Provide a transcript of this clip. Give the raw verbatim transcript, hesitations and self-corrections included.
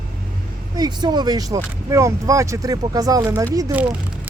Ну, їх всього вийшло. Ми вам два чи три показали на відео.